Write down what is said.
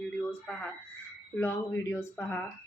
Videos पहा, long videos पहा.